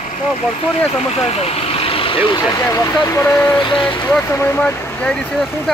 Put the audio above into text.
તો વર્ષોની આ સમસ્યા છે. એવું છે. વરસાદ પડે એટલે થોડાક સમયમાં જીઆઈડીસીને શું થાય?